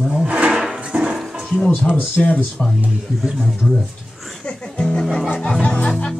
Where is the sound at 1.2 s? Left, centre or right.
Centre.